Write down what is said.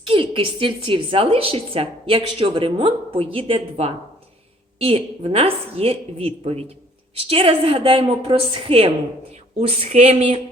Скільки стільців залишиться, якщо в ремонт поїде 2? І в нас є відповідь. Ще раз згадаємо про схему. У схемі